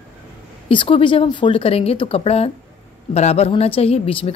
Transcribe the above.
इसको भी जब हम फोल्ड करेंगे तो कपड़ा बराबर होना चाहिए, बीच में।